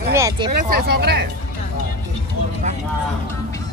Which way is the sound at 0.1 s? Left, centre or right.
Centre.